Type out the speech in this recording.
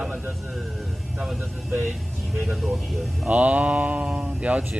他们就是飞起飞跟落地而已。哦，了解。